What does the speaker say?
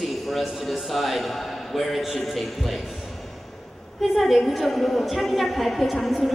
For us to decide where it should take place. 회사 내부적으로 차기작 발표 장소를